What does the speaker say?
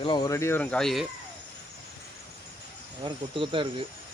இதெல்லாம் ஒரு அடி வரும் காய். அதான் கொத்து கொத்தாக இருக்குது.